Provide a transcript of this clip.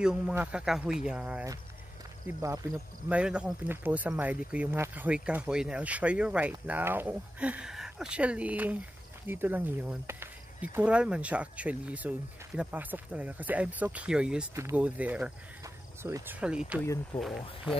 Yung mga kakahuyan. Diba? Mayroon akong pinupost sa my ko yung mga kahoy-kahoy na I'll show you right now. Actually, dito lang yun. Ikural man siya actually. So, pinapasok talaga kasi I'm so curious to go there. So, it's really ito yun po. Yan.